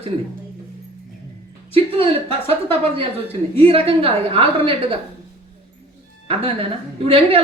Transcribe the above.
వచ్చింది, చిత్తులు వదిలి సత్తు తపస్సు చేయాల్సి వచ్చింది. ఈ రకంగా ఆల్టర్నేట్గా అర్థమైందా? ఇప్పుడు వెంకటేశ్వర.